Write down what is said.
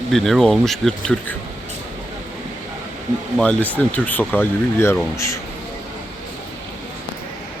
Bir nevi olmuş bir Türk Mahallesi, değil mi? Türk sokağı gibi bir yer olmuş.